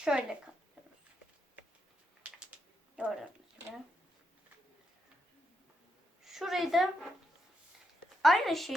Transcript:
Şöyle katlıyoruz. Gördüğünüz gibi. Şurayı da aynı şey.